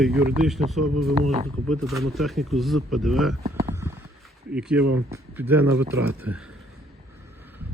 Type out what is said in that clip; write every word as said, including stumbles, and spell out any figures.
Юридичні особи, ви можете купити дану техніку з П Д В, яке вам піде на витрати.